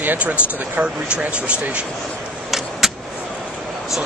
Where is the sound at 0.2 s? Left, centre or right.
Right.